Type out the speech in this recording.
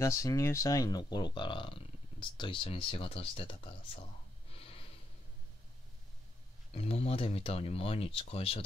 が新入社員の頃からずっと一緒に仕事してたからさ。今までみたいに毎日会社。